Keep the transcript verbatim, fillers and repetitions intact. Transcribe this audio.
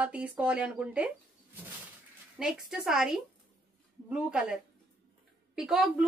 తీసుకోవాలి అనుకుంటే. Next sari blue colour, peacock blue.